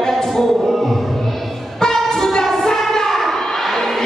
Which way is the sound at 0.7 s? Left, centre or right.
Centre.